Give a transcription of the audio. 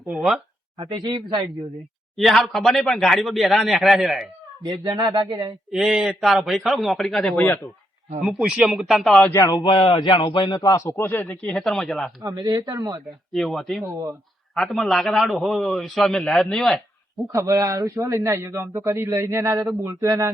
ઓહો. હા, તે શી સાઈડ ગયો છે? એ હારું ખબર નહીં, પણ ગાડી પર બે જણા નીકળ્યા છે રાય. બે જ જણા હતા કે રાય? એ તારો ભાઈ ખરો કે નોકરી કરે છે, ભાઈ હતો. હા. હું પૂછી અમુક તાન તારા જાણો ભાઈ ને તો આ છોકરો છે તે કે હેતરમાં જલા છે. અમે તો હેતરમાં હતા. એવું હતી? ઓહો. હા, તો મને લાગે છે આ ડોહો શું અમે લાયક નહીં હોય. હું ખબર હારું શું લઈને આવ્યો તો? આમ તો કદી લઈને ના જાય તો બોલતો ના.